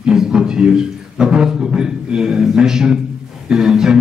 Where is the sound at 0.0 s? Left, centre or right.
Centre.